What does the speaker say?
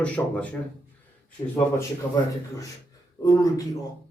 Ściągać, nie? Czyli złapać się kawałek jakiegoś rurki, o.